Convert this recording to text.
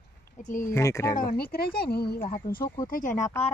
એટલે નીકળે. નીકળી જાય ને એવા હાટું ચોખ્ખું થઈ જાય ને આ પારા.